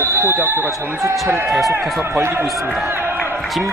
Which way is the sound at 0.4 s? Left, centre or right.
Right.